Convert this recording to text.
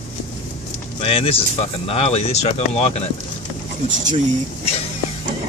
Man, this is fucking gnarly, this truck. I'm liking it. It's G.